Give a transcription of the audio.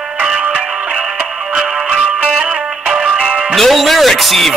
No lyrics even.